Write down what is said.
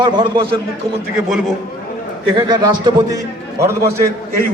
ভারতবর্ষের মুখ্যমন্ত্রীকে বলবো, এখানকার রাষ্ট্রপতি ভারতবর্ষের এই।